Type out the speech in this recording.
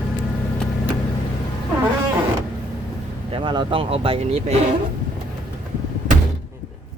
แต่ว่าเราต้องเอาใบอันนี้ไป